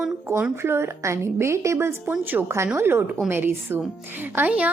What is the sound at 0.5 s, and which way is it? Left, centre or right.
A woman's voice, right.